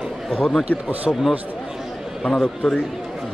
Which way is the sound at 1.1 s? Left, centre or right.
Left.